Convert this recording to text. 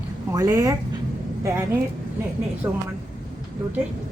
หัวเล็ก แต่อันนี้นี่ทรงมัน ดูสิ